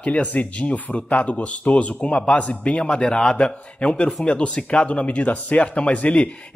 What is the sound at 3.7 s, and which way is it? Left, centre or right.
Speech, left.